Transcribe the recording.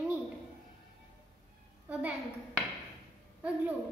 Need a bangle, a glove.